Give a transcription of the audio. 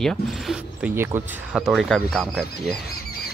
तो ये कुछ हथौड़े का भी काम करती है।